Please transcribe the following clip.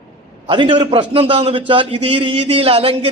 അതിന്റെ ഒരു പ്രശ്നം എന്താണെന്ന് വെച്ചാൽ ഇത് ഈ രീതിയിൽ.